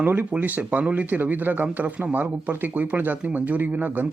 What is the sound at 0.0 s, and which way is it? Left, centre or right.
Speech, right.